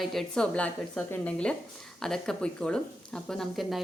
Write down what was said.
White ഹെഡ്സോ black ഹെഡ്സോ ഒക്കെ ഉണ്ടെങ്കിൽ അതൊക്കെ പൊയ്ക്കോളും. അപ്പോൾ നമുക്ക് എന്തായാലും.